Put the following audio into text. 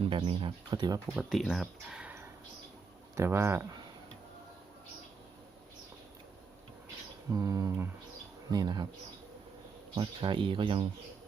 แบบนี้นะครับก็ถือว่าปกตินะครับ แต่ว่า นี่นะครับ วัดค่า E ก็ยัง